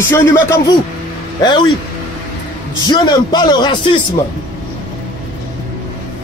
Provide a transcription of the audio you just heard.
Je suis un humain comme vous. Eh oui, Dieu n'aime pas le racisme.